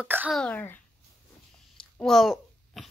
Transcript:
A car. Well,